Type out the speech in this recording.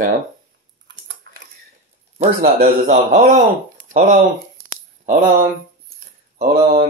Time. Murcinot does this all. Hold on, hold on, hold on, hold on.